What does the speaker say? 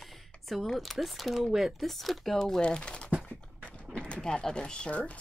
So will this go with, this would go with that other shirt.